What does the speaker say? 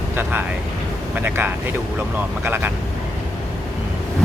จะถ่ายบรรยากาศให้ดูรวมๆมาก็แล้วกัน